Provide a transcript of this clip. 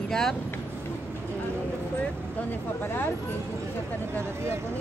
IRAP, dónde fue a parar, que ya están en tratativa con